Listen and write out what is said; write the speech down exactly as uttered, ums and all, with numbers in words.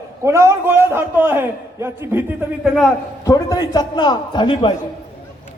कोणावर गोळ्या झाडतो आहे, याची भीती तरी त्यांना थोडी तरी चकना झाली पाहिजे.